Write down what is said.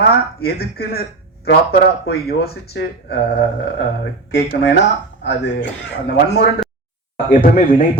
எதுக்குன்னு ப்ராப்பராக போய் யோசிச்சு கேட்கணும். ஏன்னா அது அந்த ஒன் மோர் எப்பவுமே வினய்.